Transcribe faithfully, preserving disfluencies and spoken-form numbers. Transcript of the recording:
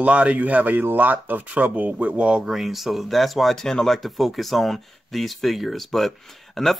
A lot of you have a lot of trouble with Walgreens, so that's why I tend to like to focus on these figures. But enough.